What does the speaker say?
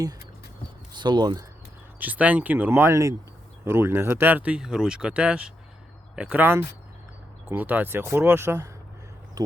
Салон чистенький, нормальний, руль не затертий, ручка теж, екран, комплектація хороша.